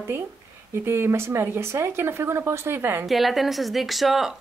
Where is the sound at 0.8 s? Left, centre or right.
Right.